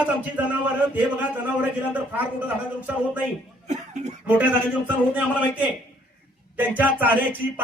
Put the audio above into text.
आमची जनावर, हे बघा, जनावर गेल्यानंतर फार मोठं झाडांचं नुकसान होत नाही, मोठ्या झाडांचे नुकसान होत नाही, आम्हाला माहितीये. त्यांच्या चाऱ्याची.